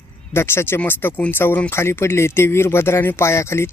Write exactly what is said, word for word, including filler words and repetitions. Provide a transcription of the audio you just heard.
दक्षाचे मस्तक उंचावरून खाली पडले, ते वीरभद्राने पायाखाली.